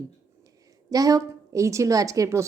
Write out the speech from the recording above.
যাই হোক, এই ছিল আজকের প্রশ্ন।